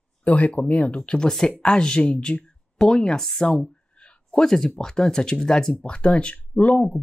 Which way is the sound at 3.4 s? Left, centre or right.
Centre.